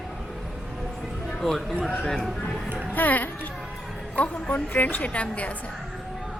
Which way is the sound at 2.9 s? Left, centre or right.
Left.